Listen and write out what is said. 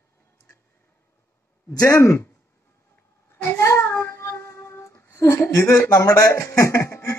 gen, ഇത് നമ്മുടെ